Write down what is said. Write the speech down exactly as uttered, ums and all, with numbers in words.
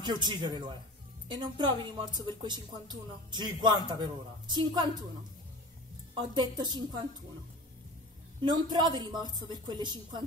Anche uccidere lo è. E non provi rimorso per quei cinquantuno? cinquanta per ora. cinquantuno. Ho detto cinquantuno. Non provi rimorso per quelle cinquantuno.